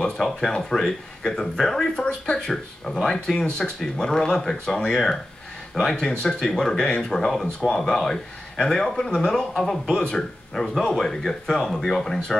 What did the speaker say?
Helped Channel 3 get the very first pictures of the 1960 Winter Olympics on the air. The 1960 Winter Games were held in Squaw Valley, and they opened in the middle of a blizzard. There was no way to get film of the opening ceremony.